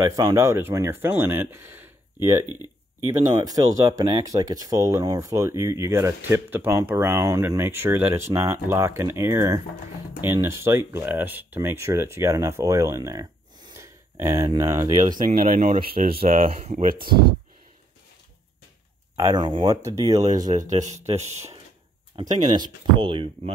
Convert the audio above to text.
I found out is when you're filling it, yeah, even though it fills up and acts like it's full and overflows, you got to tip the pump around and make sure that it's not locking air in the sight glass to make sure that you got enough oil in there. And the other thing that I noticed is with, I don't know what the deal is, is this I'm thinking this pulley